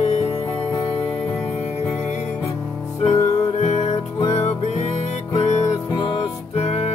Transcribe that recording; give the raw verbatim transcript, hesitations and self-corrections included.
Soon it will be Christmas Day.